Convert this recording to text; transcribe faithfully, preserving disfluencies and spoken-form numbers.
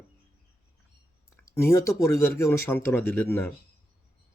নিহত পরিবারকে কোনো সান্ত্বনা দিলেন না।